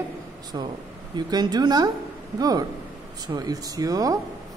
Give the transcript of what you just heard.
So you can do now. Good. So it's your.